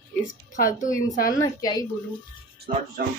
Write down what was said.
इस फालतू इंसान ना क्या ही बोलूं। It's not jump.